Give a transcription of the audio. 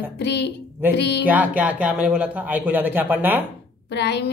Pre. क्या क्या क्या मैंने बोला था? आई को ज्यादा क्या पढ़ना है? प्राइम।